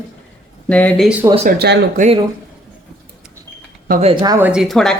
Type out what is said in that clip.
ને ડિશવોશર ચાલુ કર્યું. હવે જાવ, હજી થોડાક.